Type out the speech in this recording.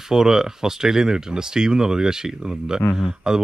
4 ഓസ്ട്രേലിയയിൽ നിന്ന് കിട്ടിയിട്ടുണ്ട്. സ്റ്റീവ് എന്ന് പറഞ്ഞൊരു കക്ഷി തന്നിട്ടുണ്ട്. അതുപോലെ.